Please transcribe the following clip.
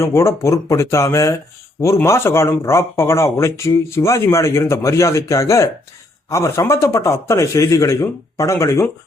கூட பொருட்படுத்தாம ஒரு மாச காலம் ராப்பகலா உழைச்சு சிவாஜி மேல இருந்த மரியாதைக்காக அவர் சம்பந்தப்பட்ட அத்தனை செய்திகளையும் படங்களையும்